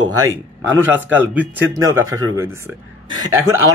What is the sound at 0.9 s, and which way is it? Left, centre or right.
Speech, centre.